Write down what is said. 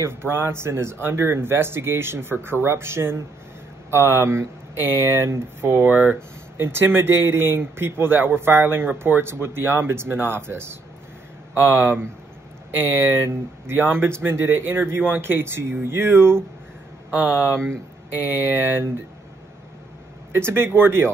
Of Bronson is under investigation for corruption and for intimidating people that were filing reports with the Ombudsman office. And the Ombudsman did an interview on KTUU, and it's a big ordeal.